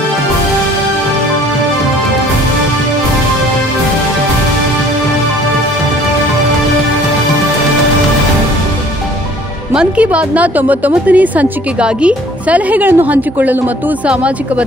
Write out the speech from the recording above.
ಮನ್ ಕಿ ಬಾತ್ನ 99ನೇ ಸಂಚಿಕೆಗಾಗಿ ಸಲಹೆಗಳನ್ನು ಹಂಚಿಕೊಳ್ಳಲು ಮತ್ತು ಸಾಮಾಜಿಕ.